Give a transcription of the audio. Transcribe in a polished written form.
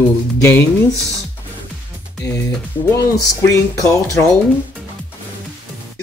Games, One Screen Control.